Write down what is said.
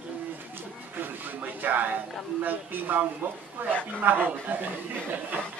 អង្គុយមើលចានៅ2ម៉ោងមុខអង្គុយ2ម៉ោង។